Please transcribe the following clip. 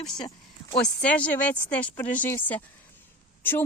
Ось це живець теж прижився. Чому?